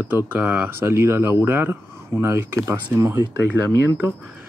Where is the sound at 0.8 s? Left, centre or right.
Right.